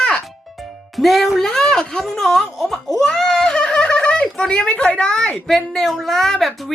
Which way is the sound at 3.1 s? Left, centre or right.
Centre.